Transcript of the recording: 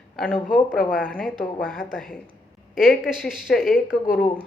अनुभव प्रवाहाने तो वाहत आहे. एक शिष्य एक गुरु.